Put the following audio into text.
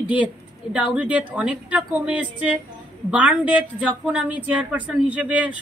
Dowry death অনেকটা কমে এসছে। বার্ন ডেথ যখন আমি চেয়ারপারসন হিসেবে